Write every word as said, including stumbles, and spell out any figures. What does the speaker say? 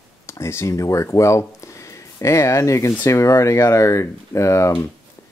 They seem to work well. And you can see we've already got our um,